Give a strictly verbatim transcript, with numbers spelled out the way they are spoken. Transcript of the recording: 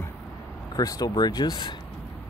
Crystal Bridges.